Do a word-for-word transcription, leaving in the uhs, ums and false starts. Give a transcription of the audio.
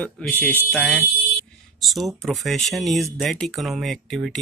विशेषताएं। So profession is that economic activity.